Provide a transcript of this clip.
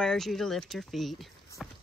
Requires you to lift your feet.